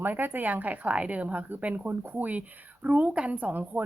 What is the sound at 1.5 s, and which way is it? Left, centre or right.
Speech, right.